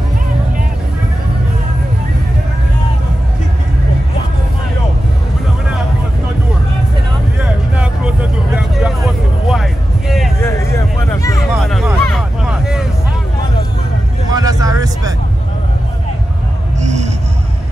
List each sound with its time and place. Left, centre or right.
7.7 s vehicle: centre
14.3 s vehicle: centre
16.8 s music: right